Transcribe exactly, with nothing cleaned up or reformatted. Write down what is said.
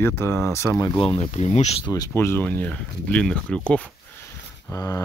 Это самое главное преимущество использования длинных крюков.